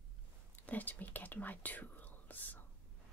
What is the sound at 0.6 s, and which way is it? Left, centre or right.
Speech, left.